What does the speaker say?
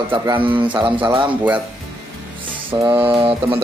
Ucapkan salam-salam buat teman-teman.